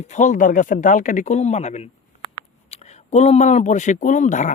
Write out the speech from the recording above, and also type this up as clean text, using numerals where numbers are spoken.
ফলদার গাছের ডাল কাটি কলম বানাবেন। কলম বানানোর পরে সেই কলম ধারা।